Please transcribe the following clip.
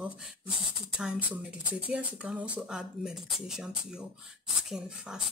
This is the time to meditate. Yes, you can also add meditation to your skin fast.